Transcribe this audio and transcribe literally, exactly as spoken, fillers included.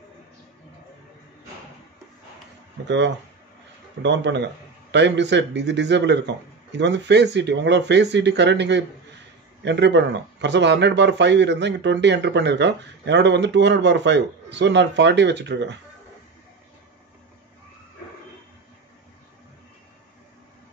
ஓகேவா? டவுன் பண்ணுங்கள். Time reset, இது டிசேபிள் இருக்கும். இது வந்து ஃபேஸ் சிட்டி, உங்களோட face city correct நீங்கள் என்ட்ரி பண்ணணும். For suppose hundred bar five இருந்தால் இங்கே டுவெண்ட்டி என்ட்ரி பண்ணியிருக்கேன். என்னோட வந்து two hundred bar five, so நான் ஃபார்ட்டி வச்சுட்ருக்கேன்.